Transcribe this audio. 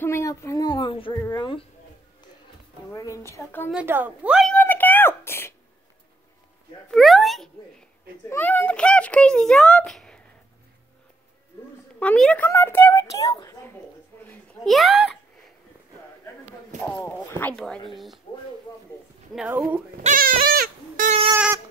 Coming up from the laundry room, and we're going to check on the dog. Why are you on the couch? Really? Why are you on the couch, crazy dog? Want me to come up there with you? Yeah? Oh, hi, buddy. No.